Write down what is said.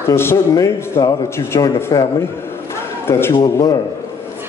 There are certain names now that you've joined the family that you will learn.